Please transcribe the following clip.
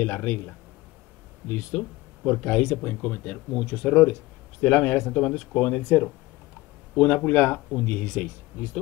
La regla. ¿Listo? Porque ahí se pueden cometer muchos errores. Ustedes la medida la están tomando es con el 0. Una pulgada, un 16. ¿Listo?